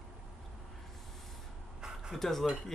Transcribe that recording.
It does look,